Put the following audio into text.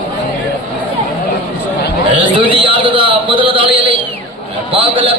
ದ್ವಿತೀಯಾರ್ಧದ ಮೊದಲ ದಾಳಿಯಲ್ಲಿ ಬಾಗಲ.